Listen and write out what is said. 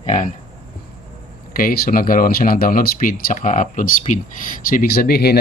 Yan. Okay, so nagkaroon siya ng download speed tsaka upload speed. So ibig sabihin,